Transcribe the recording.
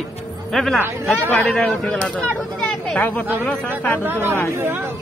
ଏ ପିଲା, କୁଆଡେ ଯାଇ ଉଠିଗଲା ତ ତାକୁ ବଚଉଥିଲ, ତା।